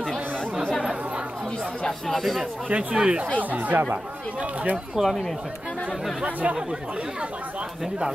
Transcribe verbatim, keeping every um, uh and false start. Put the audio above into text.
先去洗一下吧，你先过到那边去。先过去吧，先去打。